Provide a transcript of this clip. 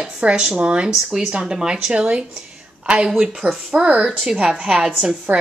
Fresh lime squeezed onto my chili. I would prefer to have had some fresh